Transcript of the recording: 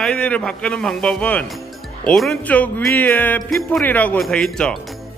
아이디를 바꾸는 방법은 오른쪽 위에 people이라고 돼 있죠.